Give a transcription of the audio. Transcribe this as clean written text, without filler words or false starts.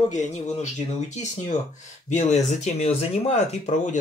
Они вынуждены уйти с нее. Белые затем ее занимают и проводят.